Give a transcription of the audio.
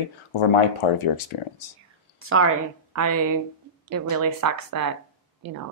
over my part of your experience. Sorry, it really sucks that, you know,